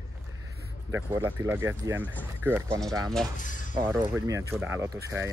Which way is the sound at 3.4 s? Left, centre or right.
Left.